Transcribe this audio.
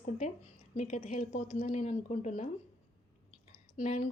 మీకైతే హెల్ప్ అవుతుందని నేను అనుకుంటున్నాను. నేను.